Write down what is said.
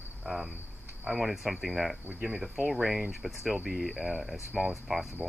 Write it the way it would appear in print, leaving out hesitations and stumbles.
I wanted something that would give me the full range but still be as small as possible.